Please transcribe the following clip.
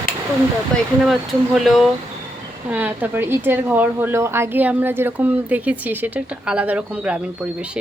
কোনটা পায়খানা বাথরুম হলো, তারপর ইটের ঘর হলো। আগে আমরা যেরকম দেখেছি সেটা একটা আলাদা রকম গ্রামীণ পরিবেশ।